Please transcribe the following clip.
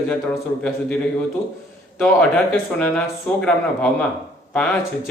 300 રૂપિયા સુધી રહ્યું હતું. તો 18 કેરેટ સોનાના 100 ગ્રામના ભાવમાં 5.